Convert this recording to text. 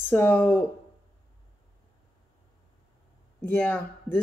So, yeah, this